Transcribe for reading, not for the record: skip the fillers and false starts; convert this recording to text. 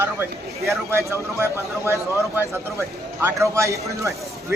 12 रुपये, 13 रुपये, 14 रुपये, 15 रुपये, 16 रुपये, 17 रुपये, 18 रुपये, 19 रुपये.